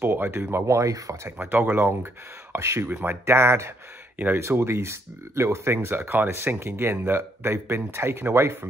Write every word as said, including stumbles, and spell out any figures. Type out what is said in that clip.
I do with my wife. I take my dog along. I shoot with my dad. You know, it's all these little things that are kind of sinking in that they've been taken away from.